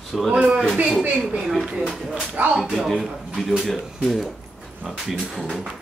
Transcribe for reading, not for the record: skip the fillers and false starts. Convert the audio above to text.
So pain, pain, pain. Okay. Video here. Yeah. Not painful.